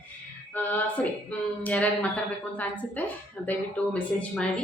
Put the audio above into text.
ಸರಿ, ಯಾರ್ಯಾರು ಮಾತಾಡಬೇಕು ಅಂತ ಅನಿಸುತ್ತೆ, ದಯವಿಟ್ಟು ಮೆಸೇಜ್ ಮಾಡಿ.